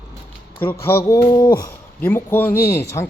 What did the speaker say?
그렇게 하고 리모컨이.